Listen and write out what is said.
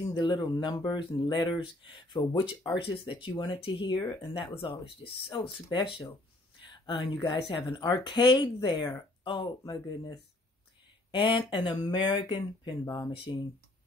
The little numbers and letters for which artist that you wanted to hear. And that was always just so special. And you guys have an arcade there. Oh my goodness. And an American pinball machine.